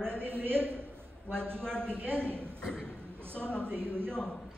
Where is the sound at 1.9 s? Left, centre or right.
Right.